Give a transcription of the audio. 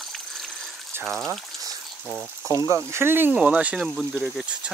자, 건강 힐링 원하시는 분들에게 추천.